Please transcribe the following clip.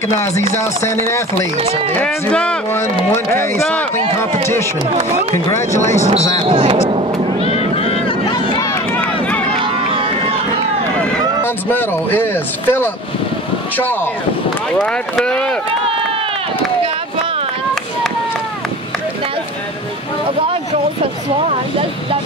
Recognize these outstanding athletes at the Hands up. F01 1K cycling competition. Congratulations, athletes. Bronze medal is Philip Chaw. All right, Philip. Got bronze. That's a lot of girls have swans. That's